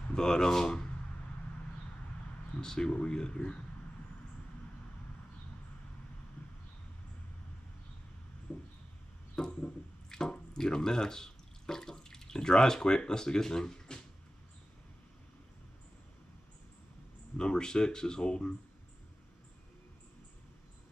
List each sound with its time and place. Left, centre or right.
0.1 s speech: centre
2.6 s speech: centre
8.5 s a sound: left
9.3 s drip: centre
17.4 s speech: centre